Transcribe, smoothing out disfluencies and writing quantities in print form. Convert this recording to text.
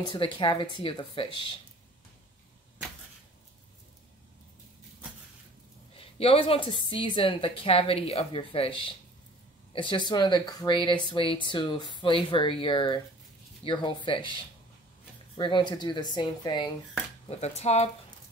Into the cavity of the fish. You always want to season the cavity of your fish. It's just one of the greatest way to flavor your whole fish. We're going to do the same thing with the top.